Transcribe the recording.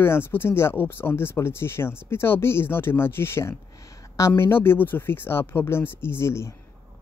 Putting their hopes on these politicians. Peter Obi is not a magician and may not be able to fix our problems easily.